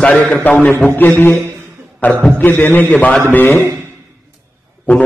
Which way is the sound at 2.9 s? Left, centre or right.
Centre.